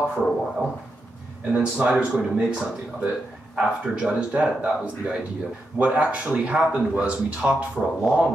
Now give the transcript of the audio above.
For a while, and then Snyder's going to make something of it after Judd is dead. That was the idea. What actually happened was we talked for a long